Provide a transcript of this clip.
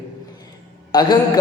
அகங்கார.